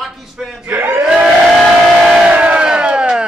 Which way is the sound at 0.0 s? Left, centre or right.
Centre.